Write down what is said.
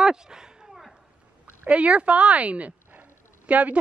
You're fine. Gabby,